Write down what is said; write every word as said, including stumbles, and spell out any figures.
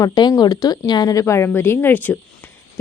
മുട്ടയും കൊടുത്തു, ഞാനൊരു പഴംപൊരിയും കഴിച്ചു.